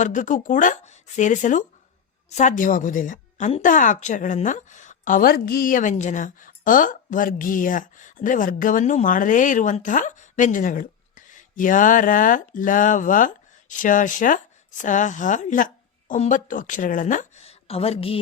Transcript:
ವರ್ಗಕ್ಕೂ ಕೂಡ ಸೇರಿಸಲು ಸಾಧ್ಯವಾಗುವುದಿಲ್ಲ. ಅಂತಹ ಅಕ್ಷರಗಳನ್ನು ಅವರ್ಗೀಯ ವ್ಯಂಜನ. ಅವರ್ಗೀಯ ಅಂದರೆ ವರ್ಗವನ್ನು ಮಾಡದೇ ಇರುವಂತಹ ವ್ಯಂಜನಗಳು. ಯ, ರ, ಲ, ವ, ಶ, ಷ, ಸ, ಹ, ಳ 9 ಅಕ್ಷರಗಳನ್ನು ಅವರ್ಗೀಯ.